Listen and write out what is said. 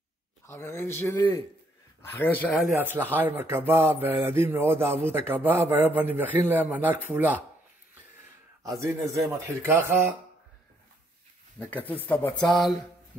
חברים שלי, אחרי שהיה לי הצלחה עם הקבב, והילדים מאוד אהבו את הקבב, היום אני מכין להם מנה כפולה. אז הנה זה מתחיל ככה, נקצץ את הבצל.